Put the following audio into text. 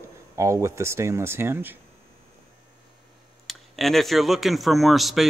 all with the stainless hinge. And if you're looking for more space